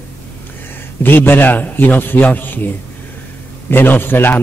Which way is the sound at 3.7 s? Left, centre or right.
Left.